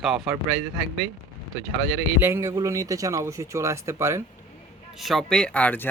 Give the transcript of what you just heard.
Offer প্রাইসে থাকবে। তো যারা যারা এই লেহেঙ্গাগুলো নিতে চান অবশ্যই চলে আসতে পারেন শপে। আর।